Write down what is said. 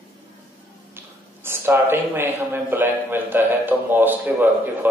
Starting में हमें blank मिलता है तो मोस्टली वर्ब की।